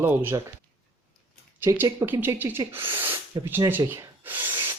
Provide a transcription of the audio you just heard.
Olacak. Çek çek bakayım, çek çek çek. Yap, içine çek.